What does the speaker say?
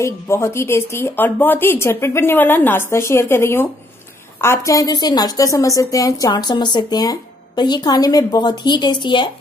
एक बहुत ही टेस्टी और बहुत ही झटपट बनने वाला नाश्ता शेयर कर रही हूँ। आप चाहें तो इसे नाश्ता समझ सकते हैं, चाट समझ सकते हैं, पर ये खाने में बहुत ही टेस्टी है।